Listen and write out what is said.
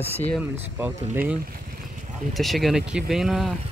Municipal também. E tá chegando aqui bem na